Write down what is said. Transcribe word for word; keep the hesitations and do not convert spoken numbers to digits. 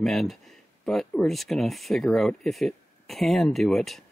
But we're just gonna figure out if it can do it.